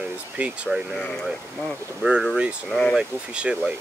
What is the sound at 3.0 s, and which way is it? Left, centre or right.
Speech, centre.